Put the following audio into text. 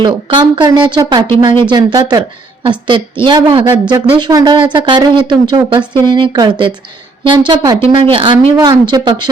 काम करण्याच्या पाठीमागे जनता तर असतेच. या भागात जगदीश होंडाळ्याचं कार्य हे तुमच्या उपस्थितीने कळतेच. यांच्या पाठीमागे आम्ही व आमचे पक्ष.